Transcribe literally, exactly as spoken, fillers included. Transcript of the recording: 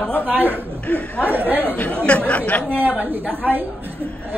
Có tay. Đó thì đây là những gì mà anh chị đã nghe và anh chị đã thấy.